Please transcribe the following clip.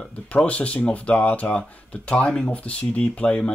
The processing of data, the timing of the CD player.